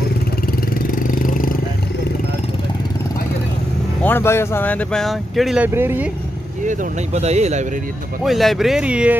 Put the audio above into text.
हुण भाई असां वेंदे पे आं, केड़ी लाइब्रेरी है? ये तो नहीं पता, ये लाइब्रेरी इतना पता। कोई लाइब्रेरी है।